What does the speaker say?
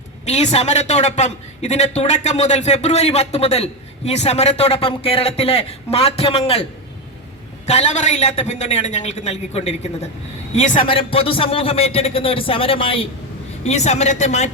ഈ സമരത്തോടൊപ്പം ഇതിന് തുടക്കം മുതൽ ഫെബ്രുവരി 10 മുതൽ ഈ സമരത്തോടൊപ്പം കേരളത്തിലെ മാധ്യമങ്ങൾ കലവറയില്ലാത്ത പിന്തുണയാണ് ഞങ്ങൾക്ക് നൽകിക്കൊണ്ടിരിക്കുന്നത്. ഈ സമരം പൊതുസമൂഹം ഏറ്റെടുക്കുന്ന ഒരു സമരമായി ഈ സമരത്തെ മാറ്റി.